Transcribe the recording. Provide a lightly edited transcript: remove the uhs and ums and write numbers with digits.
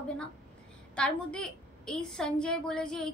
হবে না। তার মধ্যে এই সঞ্জয় বলে যে এই